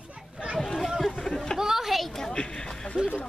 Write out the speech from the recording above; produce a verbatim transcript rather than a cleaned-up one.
Vou morrer então.